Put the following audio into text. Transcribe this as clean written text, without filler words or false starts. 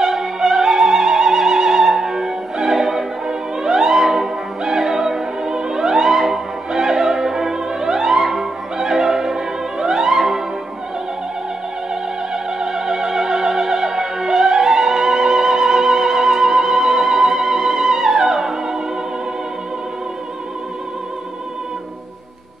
(no speech)